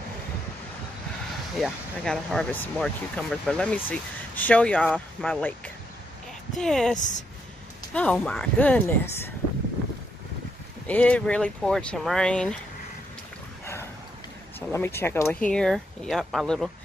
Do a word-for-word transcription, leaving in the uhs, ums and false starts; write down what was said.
Yeah, I gotta harvest some more cucumbers, but let me see, show y'all my lake. At this. Oh my goodness. It really poured some rain. So let me check over here. Yep, my little